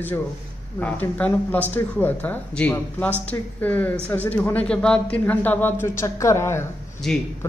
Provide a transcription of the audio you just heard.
जो टिम्पैनोप्लास्टिक हुआ था जी। प्लास्टिक सर्जरी होने के बाद 3 घंटा बाद जो चक्कर आया जी।